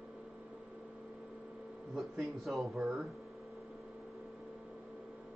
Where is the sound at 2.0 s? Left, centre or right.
Centre.